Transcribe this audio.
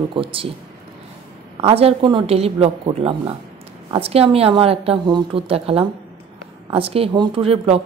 করছি। আজ আর কোনো ডেলি ব্লগ করলাম না। আজকে আমি আমার একটা হোম ট্যুর দেখালাম। আজকে হোম ট্যুরের ব্লগ।